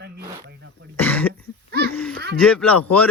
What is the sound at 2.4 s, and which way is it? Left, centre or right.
Speech, centre.